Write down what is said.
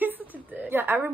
He's such a dick. Yeah, every